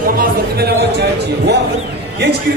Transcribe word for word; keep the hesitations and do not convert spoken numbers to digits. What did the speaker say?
КамАЗды тим эле койчу, айтчы. Убакыт кеч.